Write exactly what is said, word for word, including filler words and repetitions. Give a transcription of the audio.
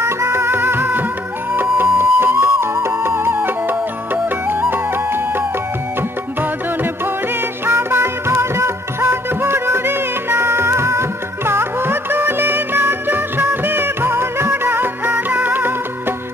নাম। বদন ভরে সবাই বলো সদ্গুরুর নাম, বাহু তুলে নাচো সবে বলো রাধা নাম।